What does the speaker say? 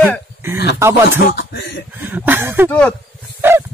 Apa tuh? Udut.